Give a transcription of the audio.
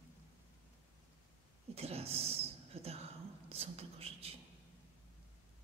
I teraz w Dachau są tylko Żydzi.